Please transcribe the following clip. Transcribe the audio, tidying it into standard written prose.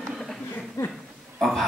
Og